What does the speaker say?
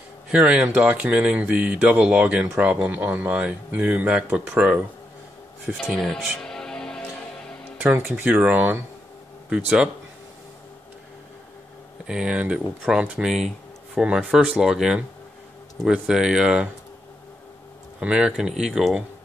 Here I am documenting the double login problem on my new MacBook Pro 15-inch. Turn the computer on, boots up, and it will prompt me for my first login with a American Eagle.